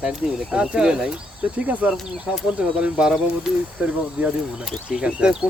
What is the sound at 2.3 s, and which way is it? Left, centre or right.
Speech, centre.